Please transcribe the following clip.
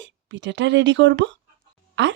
পিঠাটা রেডি করব। আর।